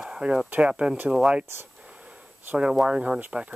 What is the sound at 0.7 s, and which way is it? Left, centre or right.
Speech, centre.